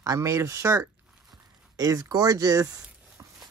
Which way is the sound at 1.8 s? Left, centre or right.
Right.